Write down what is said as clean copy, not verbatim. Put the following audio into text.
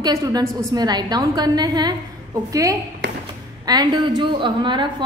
Students उसमें write down करने हैं। ओके, एंड जो हमारा।